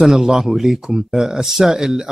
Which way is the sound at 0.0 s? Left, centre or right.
Centre.